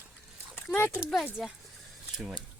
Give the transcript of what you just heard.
Metr będzie. Trzymaj.